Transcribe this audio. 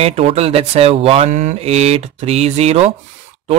Total deaths है 1830।